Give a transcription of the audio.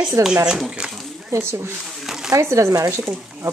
Guess it doesn't matter. She won't catch on. Yeah, I guess it doesn't matter. She can.